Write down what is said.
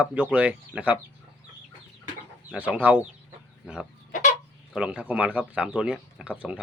ยกเลยนะครับ นะสองเทา นะครับ ก็ลองทักเข้ามาแล้วครับสามตัวเนี้ยนะครับสองเทา